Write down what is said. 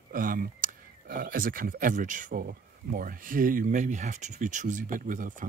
As a kind of average for more. Here you maybe have to be choosy a bit with a